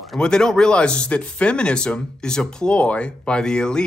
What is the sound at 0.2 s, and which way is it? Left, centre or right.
Speech, centre.